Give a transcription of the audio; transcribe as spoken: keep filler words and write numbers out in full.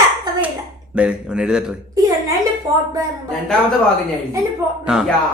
അറിയില്ല. ഡേ, ഇവൻ എഴുതട്ടെ. ഇതല്ല എന്റെ പോട്ട്. രണ്ടാമത്തെ ഭാഗം ഞാൻ എഴുതി. എന്റെ പോട്ട്. ആ. യാ.